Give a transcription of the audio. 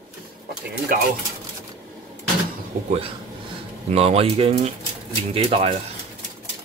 不停咁搞，好攰啊！原來我已經年紀大啦。